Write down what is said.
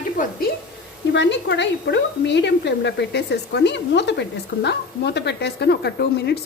మగ్గిపోద్ది. ఇవన్నీ కూడా ఇప్పుడు మీడియం ఫ్లేమ్లో పెట్టేసేసుకొని మూత పెట్టేసుకుందాం. మూత పెట్టేసుకొని ఒక 2 మినిట్స్.